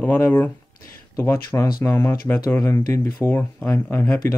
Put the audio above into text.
Whatever, the watch runs now much better than it did before. I'm happy.